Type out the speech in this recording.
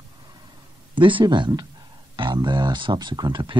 This event, and their subsequent appearance,